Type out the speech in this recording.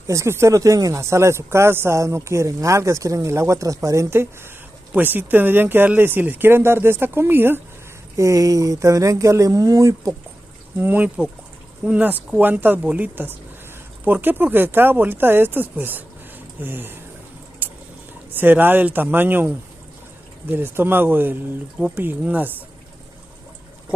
Es que ustedes lo tienen en la sala de su casa, no quieren algas, quieren el agua transparente, pues sí tendrían que darle, si les quieren dar de esta comida, tendrían que darle muy poco, muy poco, unas cuantas bolitas. ¿Por qué? Porque cada bolita de estas, pues, será del tamaño del estómago del guppy, unas